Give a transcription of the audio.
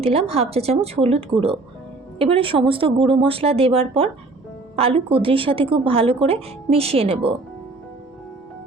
দিলাম হাফ চা চামচ হলুদ গুঁড়ো। এবারে সমস্ত গুঁড়ো মশলা দেওয়ার পর আলু কুদরির সাথে খুব ভালো করে মিশিয়ে নেব।